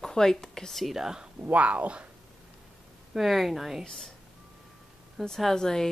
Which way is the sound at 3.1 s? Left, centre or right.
Centre.